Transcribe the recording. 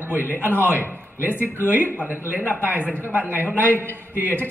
Buổi lễ ăn hỏi, lễ xin cưới và lễ nạp tài dành cho các bạn ngày hôm nay thì chắc.